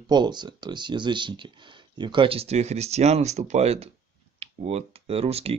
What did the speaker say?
Половцы, то есть язычники. И в качестве христиан выступают вот русские.